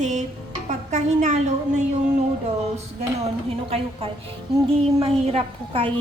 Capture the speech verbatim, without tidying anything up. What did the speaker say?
Pagka hinalo na yung noodles, ganon, hinukay-hukay, hindi mahirap hukayin.